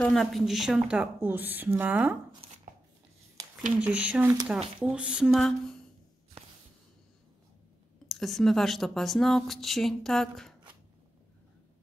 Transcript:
Strona 58. 58. Zmywacz do paznokci, tak.